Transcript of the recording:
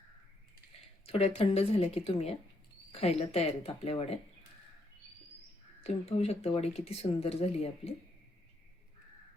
थोड्या थंड झाल्या की तुम्ही खायला तयार आहेत आपल्या वड्या. तुम्ही पाहू शकता वडी किती सुंदर झाली आहे आपली.